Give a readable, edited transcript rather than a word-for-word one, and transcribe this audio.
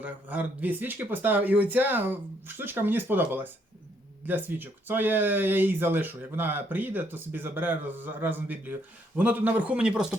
Дві свічки поставив, і оця штучка мені сподобалась для свічок. Це я її залишу. Як вона приїде, то собі забере разом з Біблією. Воно тут наверху мені просто.